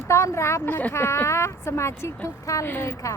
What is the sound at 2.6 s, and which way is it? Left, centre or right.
Speech, left.